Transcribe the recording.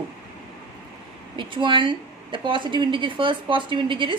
Which one? The positive integer, first positive integer is